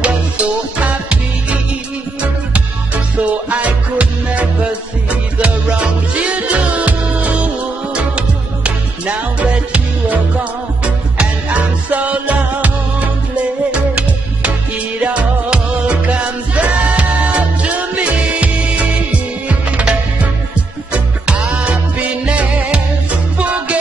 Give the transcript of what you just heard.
Was so happy, so I could never see the wrongs you do. Now that you are gone and I'm so lonely, it all comes out to me. Happiness, forget.